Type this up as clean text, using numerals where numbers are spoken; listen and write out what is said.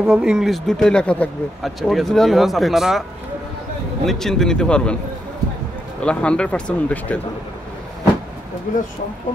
এবং ইংলিশ দুটোই লেখা থাকবে। আচ্ছা ঠিক আছে, অরিজিনাল হোমটেক্স। আপনারা নিশ্চিন্তে নিতে পারবেন। তাহলে 100% হোম টেক্সটাইল। এগুলো সম্পূর্ণ।